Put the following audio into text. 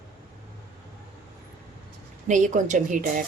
నెయ్యి కొంచెం హీట్ అయ్యాక.